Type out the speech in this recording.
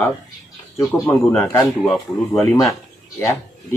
Cukup menggunakan 20-25 ya. Jadi